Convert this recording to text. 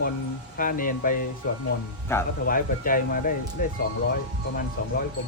มนต์พระเนนไปสวดมนต์ ครับ ก็ถวายปัจจัยมาได้200ประมาณ200กว่า